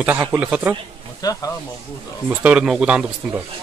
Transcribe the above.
متاحة كل فترة؟ متاحة، موجودة. المستورد موجود عنده باستمرار.